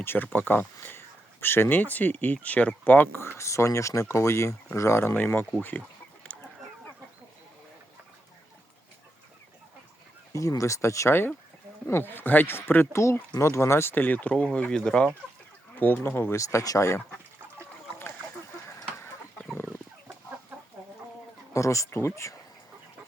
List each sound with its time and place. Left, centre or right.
0.0 s speech: left
5.1 s speech: left
6.3 s a sound: centre
10.3 s speech: left
13.9 s speech: left
15.8 s speech: left
16.4 s speech: left
18.7 s chicken: left
21.5 s speech: left